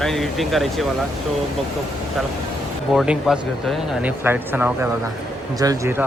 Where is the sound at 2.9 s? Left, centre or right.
Centre.